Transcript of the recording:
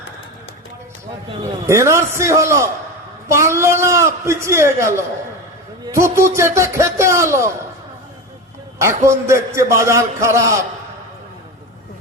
NRC হলো, পারলো না, পিছিয়ে গেল, থুতু চেটে খেতে হলো। এখন দেখছে বাজার খারাপ।